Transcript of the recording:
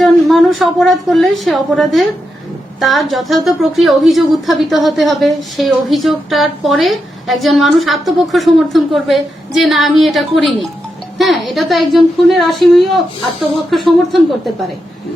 মানুষ অপরাধ করলে সে অপরাধের তার যথাযথ প্রক্রিয়া অভিযোগ উত্থাপিত হতে হবে। সেই অভিযোগটার পরে একজন মানুষ আত্মপক্ষ সমর্থন করবে যে না, আমি এটা করিনি। হ্যাঁ, এটা তো একজন খুনের আসামিও আত্মপক্ষ সমর্থন করতে পারে।